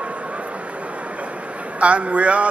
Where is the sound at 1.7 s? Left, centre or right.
Right.